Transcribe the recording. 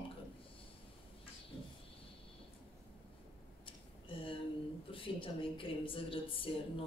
Können. Por fim, também queremos agradecer.